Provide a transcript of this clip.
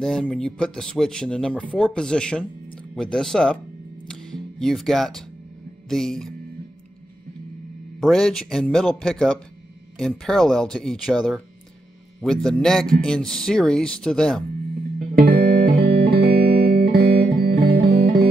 Then when you put the switch in the number 4 position with this up, you've got the bridge and middle pickup in parallel to each other with the neck in series to them.